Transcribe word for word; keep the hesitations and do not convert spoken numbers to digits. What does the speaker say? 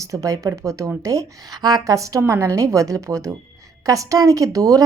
భయపడిపోతూ ఉంటే ఆ కష్టం మనల్ని వదిలిపోదు. కష్టానికి దూరం.